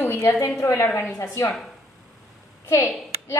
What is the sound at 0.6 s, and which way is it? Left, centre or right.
Speech, left.